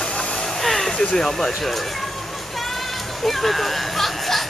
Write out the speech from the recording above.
Excuse me, how much?